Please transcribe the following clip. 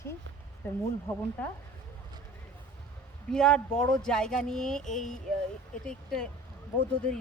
মূল ভবনটা বিরাট বড় জায়গা নিয়ে এটা একটা বৌদ্ধদের।